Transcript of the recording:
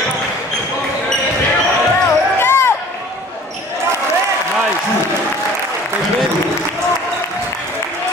Nice. Big win.